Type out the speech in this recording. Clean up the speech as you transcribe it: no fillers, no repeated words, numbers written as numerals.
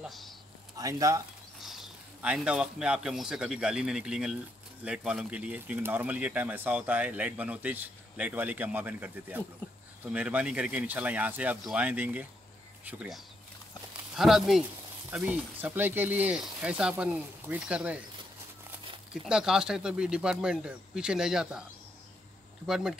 आइंदा वक्त में आपके मुंह से कभी गाली नहीं निकलेंगे लाइट वालों के लिए, क्योंकि नॉर्मली ये टाइम ऐसा होता है, लाइट बंद होते ही लाइट वाले की अम्मा बहन कर देते हैं आप लोग। तो मेहरबानी करके इंशाल्लाह यहाँ से आप दुआएं देंगे। शुक्रिया। हर आदमी अभी सप्लाई के लिए कैसा अपन वेट कर रहे हैं, कितना कास्ट है तो भी डिपार्टमेंट पीछे नहीं जाता। डिपार्टमेंट।